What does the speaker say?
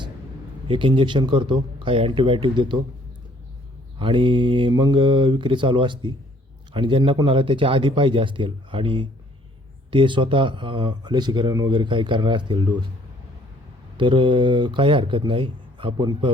एक इंजेक्शन करतो, काही अँटीबायोटिक देतो आणि मग विक्री चालू असती. आणि ज्यांना कोणाला त्याच्या आधी पाहिजे असतील आणि ते स्वतः लसीकरण वगैरे काही करणार असतील डोस, तर काही हरकत नाही. आपण.